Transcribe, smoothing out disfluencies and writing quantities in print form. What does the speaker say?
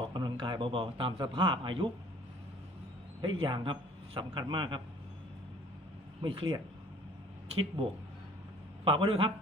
ออกกำลังกายเบาๆตามสภาพอายุ และอีกอย่างครับสำคัญมากครับ ไม่เครียด คิดบวก ฝากไว้ด้วยครับ